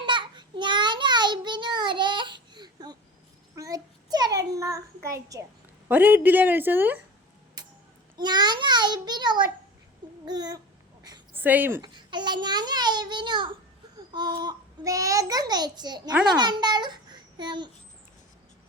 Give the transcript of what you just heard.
ഞാനും ഐബിനും ഒരേ ഒറ്റ കഴിച്ചു. ഒരേ ഇഡ്ഡലിയാ കഴിച്ചത്? ഞാനും ഐബിനും സെയിം. അല്ല, ഞാനും ഐബിനും വേഗം കഴിച്ചു. ഞങ്ങൾ രണ്ടാളും.